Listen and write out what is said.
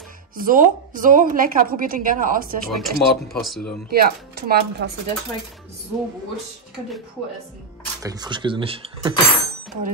So, so lecker. Probiert den gerne aus. Der schmeckt Tomatenpaste dann. Ja, Tomatenpaste. Der schmeckt so gut. Ich könnte den pur essen. Welchen Frischkäse nicht? Boah,